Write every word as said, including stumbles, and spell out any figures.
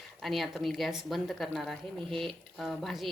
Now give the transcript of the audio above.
आणि आता मी गॅस बंद करणार आहे. मी हे भाजी.